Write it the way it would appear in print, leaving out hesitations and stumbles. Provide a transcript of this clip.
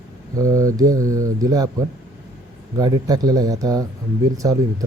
दिलं आहे आपण, गाडीत टाकलेला आहे. आता बिल चालू आहे मित्रांनो.